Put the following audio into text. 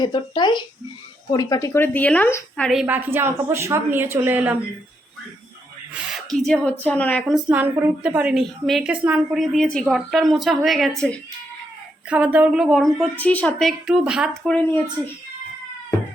ভেতরটাই পরিপাটি করে দিয়ে এলাম, আর এই বাকি জামা কাপড় সব নিয়ে চলে এলাম। কী যে হচ্ছে না, এখনও স্নান করে উঠতে পারিনি। মেয়েকে স্নান করিয়ে দিয়েছি, ঘরটার মোছা হয়ে গেছে। খাবার দাবারগুলো গরম করছি, সাথে একটু ভাত করে নিয়েছি।